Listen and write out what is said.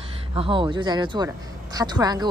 然后我就在这坐着，他突然给我。